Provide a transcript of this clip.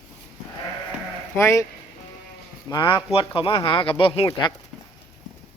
ห้อยหมาขวดเข้ามาหากับบ่ฮู้จัก